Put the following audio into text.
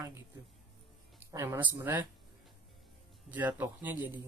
Gitu. Yang mana sebenarnya jatuhnya jadi.